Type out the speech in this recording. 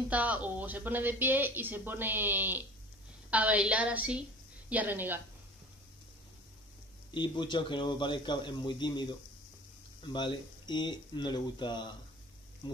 O se pone de pie y se pone a bailar así y a renegar. Y Pucho, aunque no me parezca, es muy tímido, ¿vale? Y no le gusta.